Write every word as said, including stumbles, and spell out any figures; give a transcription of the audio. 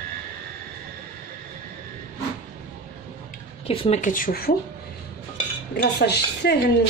كيف ما كتشوفوا glaçage ساهل.